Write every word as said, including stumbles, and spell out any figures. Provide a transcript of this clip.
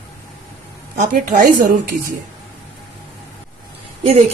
आप ये ट्राई जरूर कीजिए। ये देखिए।